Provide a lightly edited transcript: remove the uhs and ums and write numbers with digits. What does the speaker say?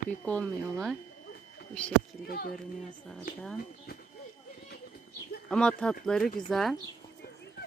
Büyük olmuyorlar. Bu şekilde görünüyor zaten. Ama tatları güzel.